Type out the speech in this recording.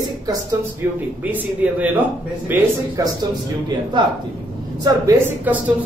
Customs duty, BCD ಅಂದ್ರೆ ಏನು? Basic customs duty ಅಂತ ಹಾಕ್ತೀವಿ sir. Basic customs.